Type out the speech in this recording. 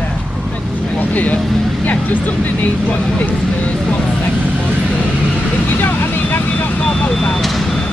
What, here? Yeah, just underneath what you think's first, what's second, what's third. If you don't, I mean, have you not got a mobile?